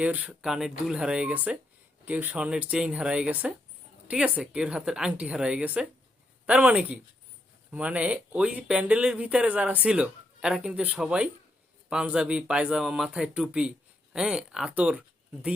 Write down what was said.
কেউ কানের দুল হারায় গেছে, কেউ স্বর্ণের চেইন হারায় গেছে, ঠিক আছে, কেউ হাতের আংটি হারায় গেছে। তার মানে কি? মানে ওই প্যান্ডেলের ভিতরে যারা ছিল এরা কিন্তু সবাই পাঞ্জাবি, পায়জামা, মাথায় টুপি, হ্যাঁ, আতর।